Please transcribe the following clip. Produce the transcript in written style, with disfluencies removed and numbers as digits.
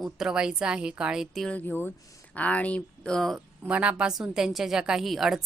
उतरवायचं आहे काळे तीळ घेऊन आणि मनापासून त्यांच्या ज्या काही अडचणी.